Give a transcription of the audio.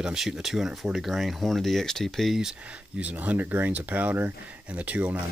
I'm shooting the 240 grain Hornady XTPs using 100 grains of powder and the 209